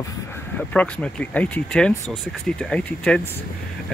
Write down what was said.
Approximately 80 tents, or 60 to 80 tents.